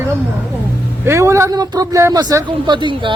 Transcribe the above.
Mo. Oh. Eh, wala namang problema, sir, kung bading ka.